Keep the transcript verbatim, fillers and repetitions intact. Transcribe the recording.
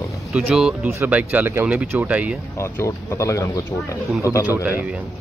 तो जो दूसरे बाइक चालक हैं उन्हें भी चोट आई है? हाँ, चोट पता लग रहा है उनको चोट है, उनको भी चोट आई हुई है।